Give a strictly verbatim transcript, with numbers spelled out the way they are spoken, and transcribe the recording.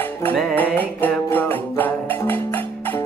Maker provides.